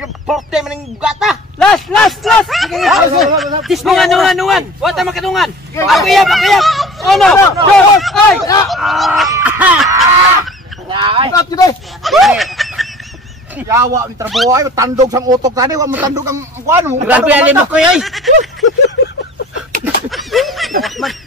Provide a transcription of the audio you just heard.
Porte man ang bugata. Last, last, last. Nungan, nungan, nungan. Wata makadungan. Ako iyap, ako iyap. Uno, dos, ay. Bugat yun eh. Yawa ni trabaho ay tandog sang utok tani, wa mo tandog ang kuan mo. Grabe ali mo ko ay.